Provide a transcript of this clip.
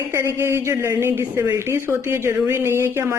एक तरीके की जो लर्निंग डिसेबिलिटीज होती है, जरूरी नहीं है कि हमारे।